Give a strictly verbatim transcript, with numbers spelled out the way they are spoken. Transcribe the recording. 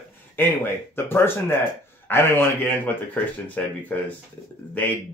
Anyway, the person that, I don't even want to get into what the Christian said because they.